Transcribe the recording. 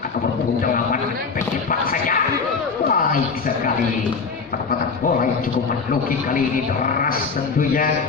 Nomor punggung 8 pencepat saja. Baik sekali. Penempatan bola yang cukup meluki kali ini deras tentunya.